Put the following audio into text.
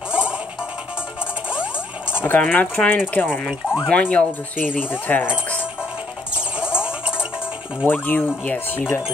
Okay, I'm not trying to kill him. I want y'all to see these attacks. Would you? Yes, you got the